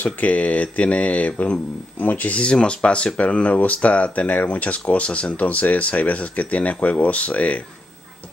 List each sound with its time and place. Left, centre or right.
0.0 s speech: left
2.4 s speech: left